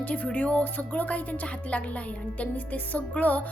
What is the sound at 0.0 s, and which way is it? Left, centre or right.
Speech, left.